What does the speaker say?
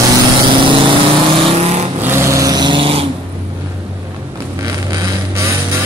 (no speech)